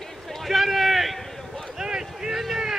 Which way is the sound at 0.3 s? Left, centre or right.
Centre.